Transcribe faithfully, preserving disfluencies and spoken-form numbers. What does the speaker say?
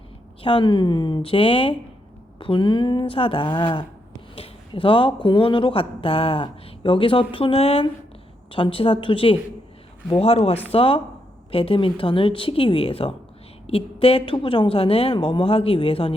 현재 분사다. 그래서 공원으로 갔다. 여기서 to는 전치사 to지. 뭐 하러 갔어? 배드민턴을 치기 위해서. 이때 to부정사는 뭐뭐 하기 위해서니.